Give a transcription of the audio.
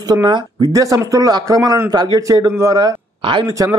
విద్యా సంస్థల్లో అక్రమాలను టార్గెట్ చేయడం ద్వారా ఆయన చంద్ర.